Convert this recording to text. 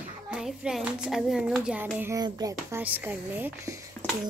Hi friends, अभी हम लोग जा रहे हैं ब्रेकफास्ट करने। तो।